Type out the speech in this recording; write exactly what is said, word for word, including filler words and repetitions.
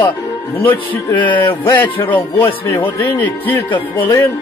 Вночі, е, вечором в восьмій годині кілька хвилин.